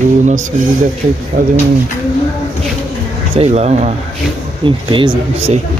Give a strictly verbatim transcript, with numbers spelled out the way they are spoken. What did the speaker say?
O nosso amigo deve ter que fazer um, sei lá, uma limpeza, não sei.